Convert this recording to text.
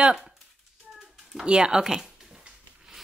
Up. Yeah, okay.